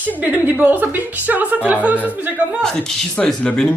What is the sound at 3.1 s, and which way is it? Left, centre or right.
Speech, centre.